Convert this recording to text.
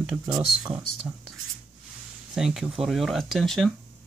Plus constant. Thank you for your attention.